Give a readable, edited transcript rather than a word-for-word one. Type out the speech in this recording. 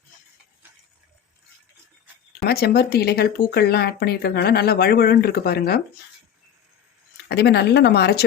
நம்ம செம்பருத்தி இலைகள் பூக்கள்லாம் ஆட் பண்ணியிருக்கிறதுனால நல்லா வழுவழுன்னு இருக்குது பாருங்கள். அதேமாதிரி நல்லா நம்ம அரைச்சி.